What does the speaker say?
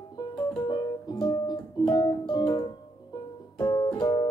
(no speech)